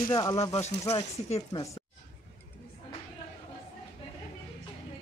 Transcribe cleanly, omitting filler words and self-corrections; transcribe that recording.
De Allah başımıza eksik etmesin.